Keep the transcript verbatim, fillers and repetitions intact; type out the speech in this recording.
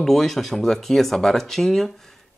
Dois, nós temos aqui essa baratinha.